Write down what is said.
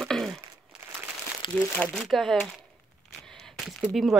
ये खादी का है, इस पर भी।